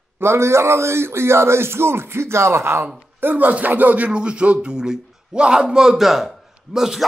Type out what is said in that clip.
Dhallinyaradii ciyaara iskuulkii gaar ahaan in maskaxdoodii lagu soo duulay. Waxaad moodaa.